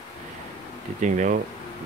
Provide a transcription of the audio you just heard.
ที่จริงแล้ว